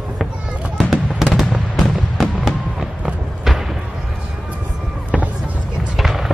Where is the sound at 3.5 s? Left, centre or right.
Centre.